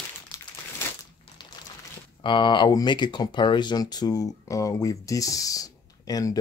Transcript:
I will make a comparison to with this and